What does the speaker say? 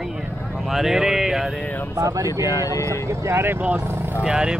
हमारे मेरे प्यारे, हम सबके प्यारे, बॉस, प्यारे।